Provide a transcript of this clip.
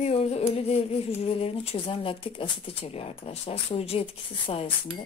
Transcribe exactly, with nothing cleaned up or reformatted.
Yoğurdu ölü deri hücrelerini çözen laktik asit içeriyor arkadaşlar. Soyucu etkisi sayesinde.